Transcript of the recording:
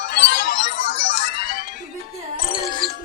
Dur bekle hemen.